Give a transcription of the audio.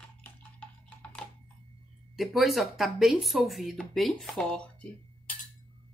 Depois, ó, que tá bem dissolvido, bem forte.